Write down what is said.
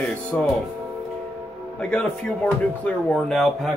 Okay, so I got a few more Nuclear War Nalpak